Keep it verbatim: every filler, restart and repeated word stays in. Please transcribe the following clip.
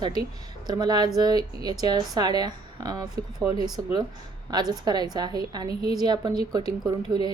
साठी. तर मला आज याच्या साड्या, पिकोफॉल हे सगळं आजच करायचं आहे. आणि ही जी आपण जी कटिंग करून ठेवली आहे.